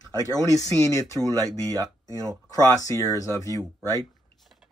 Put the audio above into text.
Like you're only seeing it through like the, you know, crosshairs of view, right?